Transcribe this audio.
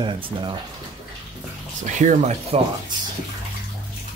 Sense now. So here are my thoughts.